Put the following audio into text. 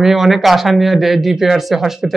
আমি অনেক আশা নিয়ে ডিপিআরসি হসপিটাল।